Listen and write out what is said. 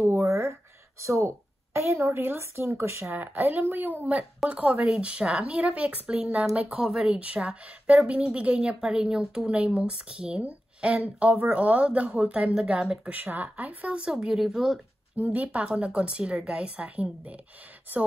So, ayan o, real skin ko siya. Alam mo yung full coverage siya. Ang hirap i-explain na may coverage siya, pero binibigay niya pa rin yung tunay mong skin. And overall, the whole time nagamit ko siya, I felt so beautiful. Hindi pa ako nag-concealer, guys, ha? Hindi. So,